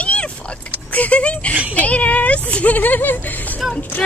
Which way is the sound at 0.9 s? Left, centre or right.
Left.